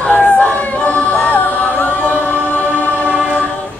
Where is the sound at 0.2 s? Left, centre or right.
Left.